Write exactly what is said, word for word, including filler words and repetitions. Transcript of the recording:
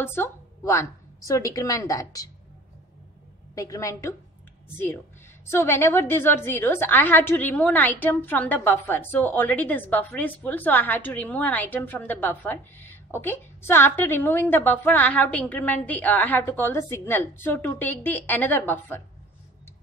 Also one. So decrement that, decrement to zero. So whenever these are zeros, I have to remove an item from the buffer. So already this buffer is full, so I have to remove an item from the buffer. Okay, so after removing the buffer, I have to increment the, uh, I have to call the signal. So to take the another buffer.